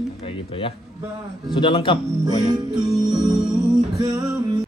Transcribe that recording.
Kayak gitu ya. Sudah lengkap pokoknya.